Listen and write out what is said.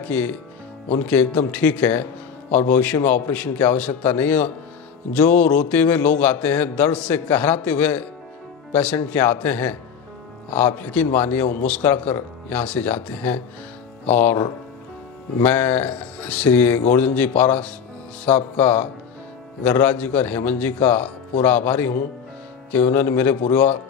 कि उनके एकदम ठीक है और भविष्य में ऑपरेशन की आवश्यकता नहीं है। जो रोते हुए लोग आते हैं, दर्द से कहराते हुए पेशेंट के आते हैं, आप यकीन मानिए वो मुस्कुरा कर यहाँ से जाते हैं। और मैं श्री गोवर्धन जी पारा साहब का, गर्राज जी का, हेमंत जी का पूरा आभारी हूँ कि उन्होंने मेरे पूरे।